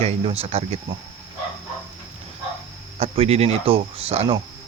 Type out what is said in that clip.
Doon sa target mo. At pwede din ito sa ano,